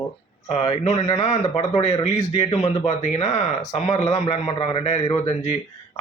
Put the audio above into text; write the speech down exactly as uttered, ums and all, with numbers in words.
இன்னொன்று என்னென்னா, அந்த படத்தோடைய ரிலீஸ் டேட்டும் வந்து பார்த்தீங்கன்னா சம்மரில் தான் பிளான் பண்ணுறாங்க, ரெண்டாயிரத்தி இருபத்தஞ்சி.